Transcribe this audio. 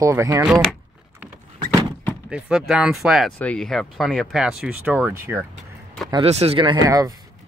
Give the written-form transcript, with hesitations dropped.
Pull of a handle. They flip down flat so that you have plenty of pass-through storage here. Now this is going to have